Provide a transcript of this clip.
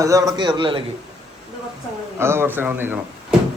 ഇത് അവിടെ കയറില്ല അല്ലെങ്കിൽ അത് കുറച്ചങ്ങനെ നീക്കണം.